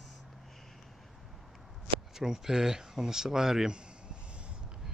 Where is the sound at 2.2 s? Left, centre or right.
Centre.